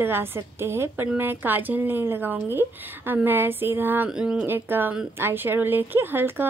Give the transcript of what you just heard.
लगा सकते हैं, पर मैं काजल नहीं लगाऊंगी। मैं सीधा एक आई शेडो लेके हल्का।